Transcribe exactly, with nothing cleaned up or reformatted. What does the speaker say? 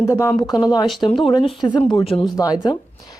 Ben bu kanalı açtığımda Uranüs sizin burcunuzdaydı.